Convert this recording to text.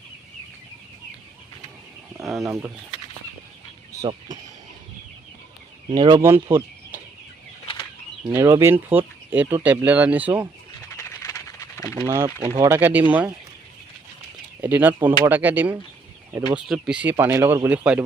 নামটো চাওক, নিৰবন food, নিৰবিন food. এইটো টেবলেট আনিছোঁ, আপোনাৰ 15টাকৈ দিম মই, এদিনত 15টাকৈ দিম। এইটো বস্তু পিচি পানীৰ লগত গুলি খুৱাই দিব।